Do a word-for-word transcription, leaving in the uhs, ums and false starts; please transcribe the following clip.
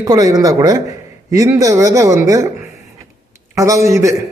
ஈக்குவலாக இருந்தால் கூட இந்த விதை வந்து, அதாவது இது.